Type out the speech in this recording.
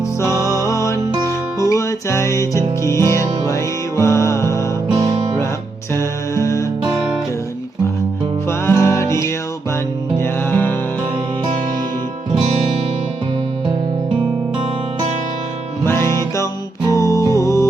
ษร หัวใจฉันเขียนไว้ว่า รักเธอ เกินกว่าฟ้าเดียวบรรยาย ไม่ต้องพู